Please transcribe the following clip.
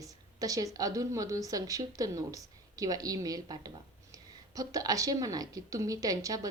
तसेच अधूनमधून संक्षिप्त नोट्स किंवा ईमेल पाठवा. फक्त असे म्हणा की तुम्ही त्यांच्याबद्दल.